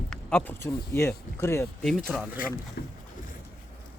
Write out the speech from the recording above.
앞으로 줄, 예, 그래야 배 밑으로 안 들어갑니다.